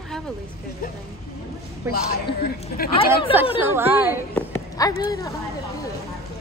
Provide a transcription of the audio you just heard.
I don't have a least favorite thing. Liar. I don't know what it would be. I really don't know what it is.